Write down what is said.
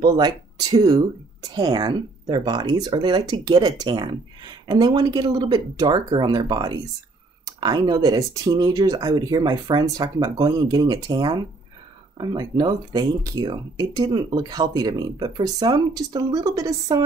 People like to tan their bodies, or they like to get a tan, and they want to get a little bit darker on their bodies. I know that as teenagers, I would hear my friends talking about going and getting a tan. I'm like, no, thank you. It didn't look healthy to me. But for some, just a little bit of sun.